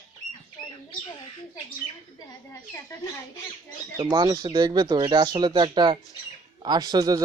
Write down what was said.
তো মানুষ দেখবে তো, এটা আসলে তো একটা আশ্চর্য।